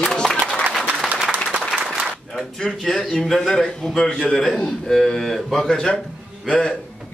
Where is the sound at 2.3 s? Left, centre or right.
Centre.